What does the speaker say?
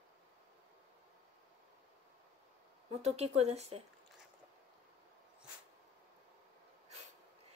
もっと大きい声出して。